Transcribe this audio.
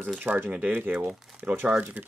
This is charging a data cable. It'll charge if you